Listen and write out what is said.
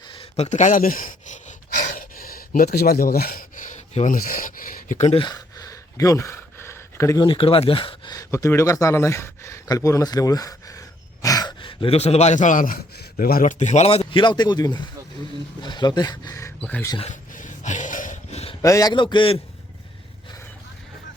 फक्त काय झालं, नथ कशी बांधली बघा. हे नथ इकडं घेऊन इकडे घेऊन इकडे बांधल्या. फक्त व्हिडिओ करता आला नाही, खाली पोरं नसल्यामुळं. लय दिवसानं माझ्या साळा आला, लय भारी वाटते मला. माझं ही लावते का उजवीनं लावते, मग काय विषय नाही. या की लवकर.